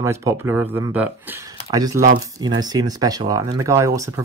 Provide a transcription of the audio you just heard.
Most popular of them, but I just love, you know, seeing the special art. And then the guy also